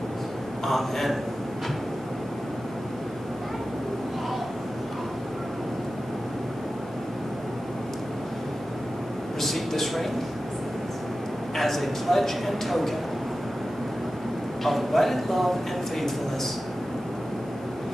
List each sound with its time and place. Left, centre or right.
0.7 s a man's voice: centre
9.4 s a sound: centre
11.5 s a man's voice: centre
14.6 s a man's voice: centre